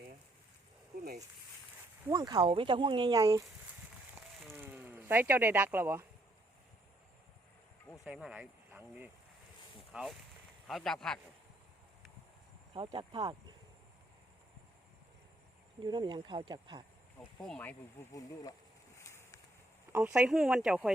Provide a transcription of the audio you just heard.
พูดใหม่ ห่วงเขามีแต่ห่วงใหญ่ๆ ใส่เจ้าได้ดักแล้วบ่ โอ้ใส่มาหลายหลังนี่เขาจากผัก เขาจากภาค อยู่น้ำหยังเขาจากภาค เอาโฟมไหมพุ่นพุ่นพุ่นดูแล้ว เอาใส่หูมันเจ้าค่อย